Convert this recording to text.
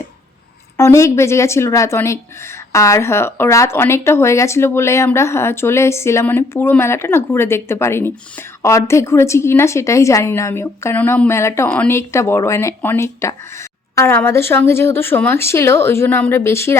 অনেক বেজে গেছিলো রাত অনেক, আর রাত অনেকটা হয়ে গেছিলো বলেই আমরা চলে এসেছিলাম। মানে পুরো মেলাটা না ঘুরে দেখতে পারিনি, অর্ধেক ঘুরেছি কি না সেটাই জানি না আমিও, কেননা মেলাটা অনেকটা বড়, মানে অনেকটা। আর আমাদের সঙ্গে যেহেতু সোমাক ছিল ওই জন্য আমরা বেশি।